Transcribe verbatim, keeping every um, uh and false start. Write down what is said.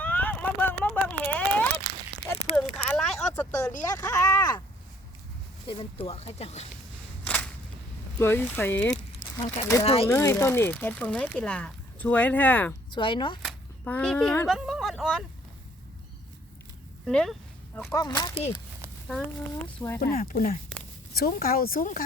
มาเบิงมาเบิงเห็ดเห็ดผึ่งขาลายออสเตรเลียค่ะ ที่มันตัวเขาเจ้า สวยอยู่ใส มันก็ เห็ดผึ่งเนยตัวนี้ เห็ดผึ่งเนยติลา สวยแท้ สวยเนาะ ป้า พี่พี่ ด เบิ้งเบิ้งอ่อนๆหนึ่งเอากล้องมาพี่ ป้าดสวย ปุ่นน่ะปุ่นน่ะซูมเขาซูมเขา